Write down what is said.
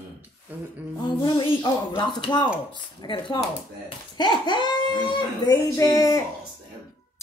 Oh, what I'm gonna eat? Oh, lots of claws. I got a claw. Hey, hey, baby.